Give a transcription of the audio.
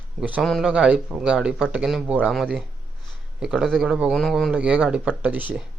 घुसा म्हणलं गाडी गाडी पटकन बोळामध्ये, इकडं तिकडं बघू नको म्हणलं, घे गाडी पट्टा दिशी.